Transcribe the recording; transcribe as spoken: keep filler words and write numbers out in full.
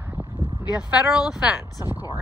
Be a federal offense, of course.